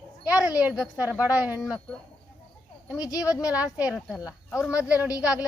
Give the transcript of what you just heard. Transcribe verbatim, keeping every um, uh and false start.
ಯಾರಲ್ಲಿ ಹೇಳ್ಬೇಕು ಸರ್? ಬಡ ಹೆಣ್ಮಕ್ಳು, ನಮಗೆ ಜೀವದ ಮೇಲೆ ಆಸೆ ಇರುತ್ತಲ್ಲ. ಅವ್ರು ಮೊದಲೇ ನೋಡಿ ಈಗಾಗಲೇ.